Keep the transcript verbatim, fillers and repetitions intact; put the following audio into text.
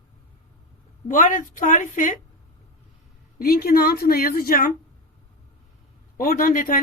Bu arada tarifi linkin altına yazacağım. Oradan detaylı.